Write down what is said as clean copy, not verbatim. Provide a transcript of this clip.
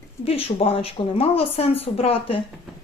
Більшу баночку не мало сенсу брати.